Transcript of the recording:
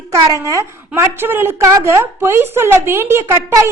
காரங்க மற்றவர்களுக்காக பொய் சொல்ல வேண்டிய கட்டாய.